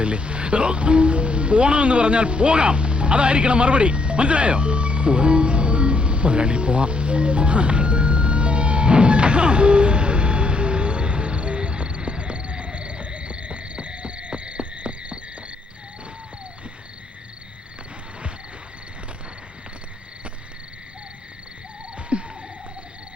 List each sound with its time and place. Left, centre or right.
0.0 s music: right
22.1 s frog: right